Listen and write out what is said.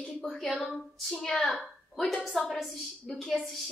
Porque eu não tinha muita opção para assistir, do que assistir.